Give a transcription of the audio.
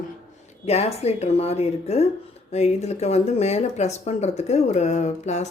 Case lighter மாதிரி இருக்குது. இதுக்கு வந்து மேலே ப்ரெஸ் பண்ணுறதுக்கு ஒரு பிளாஸ்டிக்.